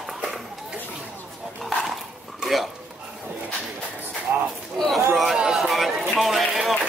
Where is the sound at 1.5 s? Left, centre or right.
Centre.